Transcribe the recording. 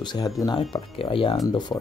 Cejas de una vez para que vaya dando forma.